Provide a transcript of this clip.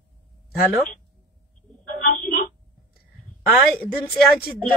ሃሎ። አይ፣ ድምፅ ያንቺ።